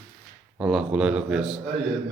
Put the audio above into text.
Allah kolaylık versin. Her yer.